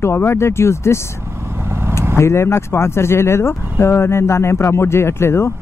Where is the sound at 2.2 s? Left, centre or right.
Left.